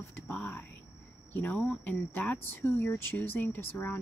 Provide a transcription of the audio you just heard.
by, you know, and that's who you're choosing to surround.